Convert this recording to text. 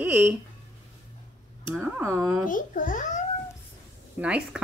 Oh. Nice.